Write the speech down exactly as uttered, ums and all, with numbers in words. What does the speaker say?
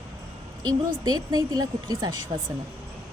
इम्रोज देत नाही तिला कुठलीच आश्वासनं.